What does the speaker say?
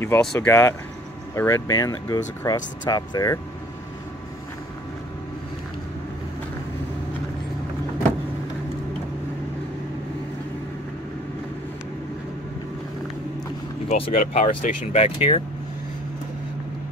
You've also got a red band that goes across the top there. You've also got a power station back here.